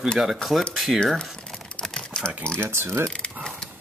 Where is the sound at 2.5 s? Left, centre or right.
Right.